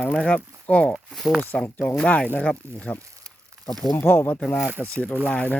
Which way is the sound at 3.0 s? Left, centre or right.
Right.